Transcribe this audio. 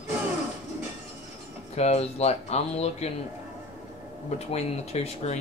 Because, like, I'm looking between the two screens.